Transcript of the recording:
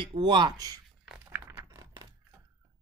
Watch.